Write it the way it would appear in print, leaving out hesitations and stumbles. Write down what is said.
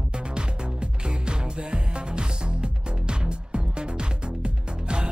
Keep on dance.